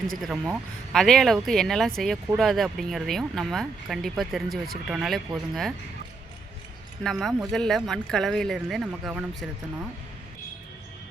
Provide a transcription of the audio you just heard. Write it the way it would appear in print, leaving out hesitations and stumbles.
தெரிஞ்சுக்கிறோமோ அதே அளவுக்கு என்னெல்லாம் செய்யக்கூடாது அப்படிங்கிறதையும் நம்ம கண்டிப்பாக தெரிஞ்சு வச்சுக்கிட்டோம்னாலே போதுங்க. நம்ம முதல்ல மண் கலவையிலிருந்தே நம்ம கவனம் செலுத்தணும்.